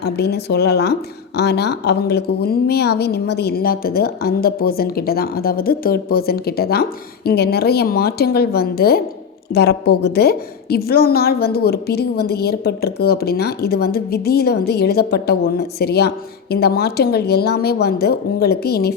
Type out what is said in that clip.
அப்படின்னு சொல்லலாம். ஆனால் அவங்களுக்கு உண்மையாகவே நிம்மதி இல்லாதது அந்த பர்சன் கிட்ட தான், அதாவது தேர்ட் பர்சன் கிட்ட தான். இங்கே நிறைய மாற்றங்கள் வந்து வரப்போகுது. இவ்வளோ நாள் வந்து ஒரு பிரிவு வந்து ஏற்பட்டிருக்கு அப்படின்னா இது வந்து விதியில் வந்து எழுதப்பட்ட ஒன்று, சரியா? இந்த மாற்றங்கள் எல்லாமே வந்து உங்களுக்கு இனி.